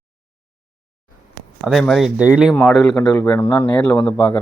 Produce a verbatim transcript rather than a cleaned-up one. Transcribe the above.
அதே மாதிரி டெய்லியும் மாடுகள் கன்றுகள் வேணும்னா நேரில் வந்து பார்க்குற.